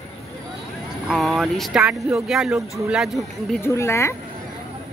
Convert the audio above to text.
और स्टार्ट भी हो गया, लोग झूला भी झूल रहे हैं।